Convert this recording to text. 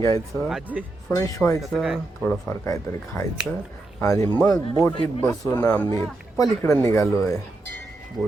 घ्यायचं, फ्रेश व्हायचं, थोडंफार काहीतरी खायचं आणि मग बोटीत बसून आम्ही पलीकडे निघालो आहे.